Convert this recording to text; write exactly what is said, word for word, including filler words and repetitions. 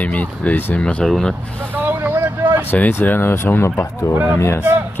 Le dicen más algunos. Xeneize le gana dos a uno a Pasto, Nehemías.